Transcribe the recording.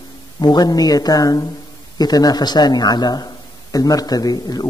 مغنيتان يتنافسان على المرتبة الأولى.